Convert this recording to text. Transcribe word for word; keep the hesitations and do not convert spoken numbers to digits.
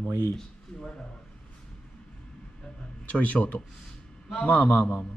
もいい。ちょいショート。まあまあまあまあ。